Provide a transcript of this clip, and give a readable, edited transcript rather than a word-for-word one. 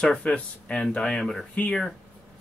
Surface and diameter here.